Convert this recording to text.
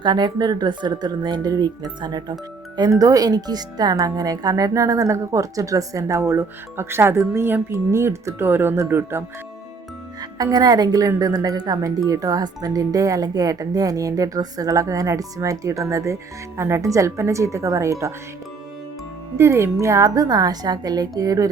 കണ്ണേട്ടന്റെ ഒരു ഡ്രസ്സ് എടുത്തിടുന്നത് എന്റെ ഒരു വീക്ക്നെസ്സാണ് കേട്ടോ. എന്തോ എനിക്കിഷ്ടമാണ് അങ്ങനെ. കണ്ണേട്ടനാണെന്നുണ്ടെങ്കിൽ കുറച്ച് ഡ്രസ്സേ ഉണ്ടാവുള്ളൂ, പക്ഷെ അതിൽ നിന്ന് ഞാൻ പിന്നെ എടുത്തിട്ട് ഓരോന്ന് ഇടും കേട്ടോ. അങ്ങനെ ആരെങ്കിലും ഉണ്ടെന്നുണ്ടെങ്കിൽ കമൻറ്റ് ചെയ്യട്ടോ. ഹസ്ബൻഡിന്റെ അല്ലെങ്കിൽ ഏട്ടന്റെ അനിയന്റെ ഡ്രസ്സുകളൊക്കെ ഞാൻ അടിച്ചു മാറ്റിയിടുന്നത്. കണ്ണേട്ടൻ ചിലപ്പോൾ എന്നെ ചീത്തൊക്കെ പറയും കേട്ടോ, എന്റെ രമ്യ അത് നാശാക്കല്ലേ, കേട്.